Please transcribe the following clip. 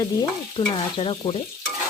দিয়ে একটু নাড়াচাড়া করে।